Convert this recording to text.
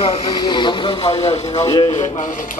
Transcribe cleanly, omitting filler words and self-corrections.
경선 관리하시느라고 예. 고생 많으셨습니다.